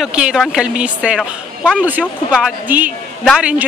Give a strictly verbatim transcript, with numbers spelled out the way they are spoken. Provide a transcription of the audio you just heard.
Io chiedo anche al Ministero, quando si occupa di dare in